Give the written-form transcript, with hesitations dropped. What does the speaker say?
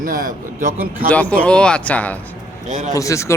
না, যখন খাবেন। যখন, ও আচ্ছা, প্রসেস।